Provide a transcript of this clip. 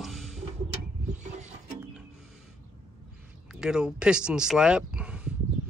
Good old piston slap.